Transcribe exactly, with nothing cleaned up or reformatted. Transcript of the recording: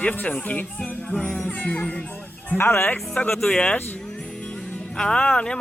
Dziewczynki. Alex, co gotujesz? A, nie.